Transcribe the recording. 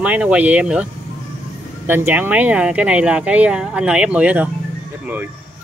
Máy nó quay về em nữa. Tình trạng máy cái này là cái NF10 đó thôi. F10.